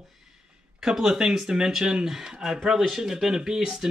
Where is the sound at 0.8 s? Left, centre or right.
Centre.